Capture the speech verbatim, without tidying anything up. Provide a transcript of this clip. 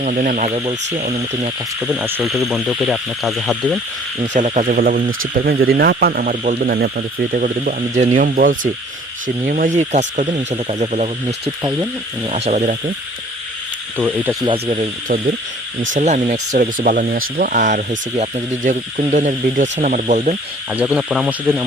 জন্য আমি আগে বলছি, অনুমতি নিয়ে কাজ করবেন আর শরীর বন্ধ করে আপনার কাজে হাত দেবেন, ইনশাল্লাহ কাজে ফলাফল নিশ্চিত পাবেন। যদি না পান আমার বলবেন, আমি আপনাদের ফ্রিতে করে দেবো। আমি যে নিয়ম বলছি সে নিয়ম অনুযায়ী কাজ করবেন, ইনশাল্লাহ কাজে ফলাফল নিশ্চিত পাইবেন, আমি আশাবাদী রাখি। তো এইটা ছিল আজকের তদবির। ইনশাল্লাহ আমি নেক্সট কিছু ভালো নিয়ে আসবো। আর হয়েছে কি, আপনি যদি যে কোনো ধরনের ভিডিও চান আমার বলবেন, আর যে কোনো পরামর্শের জন্য।